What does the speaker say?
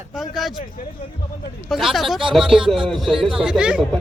पंकज पंकज ठाकूर. नक्कीच शैलेश फडके आणि पप्पा.